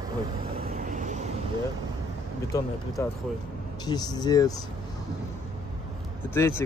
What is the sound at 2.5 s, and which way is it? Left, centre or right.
Speech, centre.